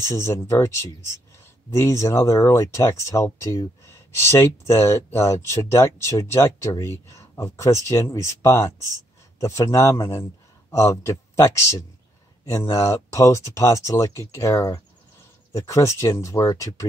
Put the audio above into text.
And virtues. These and other early texts helped to shape the trajectory of Christian response, the phenomenon of defection in the post-apostolic era. The Christians were to